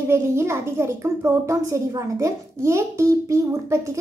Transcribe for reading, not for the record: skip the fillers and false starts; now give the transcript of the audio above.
வெளியில் அதிகரிக்கும் proton செறிவானது ATP உற்பத்திக்கு.